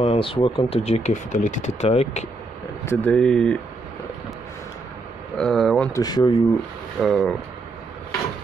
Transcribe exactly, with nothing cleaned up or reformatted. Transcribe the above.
Welcome to J K Fidelity Tech. Today uh, I want to show you uh,